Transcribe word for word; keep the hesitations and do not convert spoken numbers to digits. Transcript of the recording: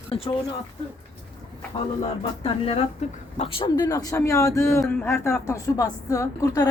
Çoğunu attık. Halılar, battaniyeler attık. Akşam dün akşam yağdı. Her taraftan su bastı. Kurtar.